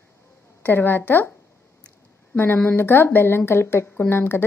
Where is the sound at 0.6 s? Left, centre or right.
Left.